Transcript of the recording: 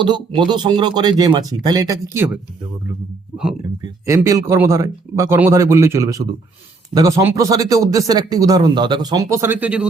মধু সংগ্রহ করে যে মাছি, তাহলে এটা কি হবে? এমপিএল কর্মধারায় বা কর্মধারায় বললেই চলবে শুধু। দেখো সম্প্রসারিত উদ্দেশ্যের একটি উদাহরণ দাও। দেখো সম্প্রসারিত যদি